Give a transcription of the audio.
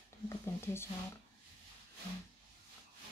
ก็เป็นที่ชาร์จ